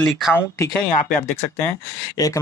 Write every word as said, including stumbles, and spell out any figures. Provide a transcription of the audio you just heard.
लिखा हूँ, ठीक है। यहाँ पे आप देख सकते हैं एक।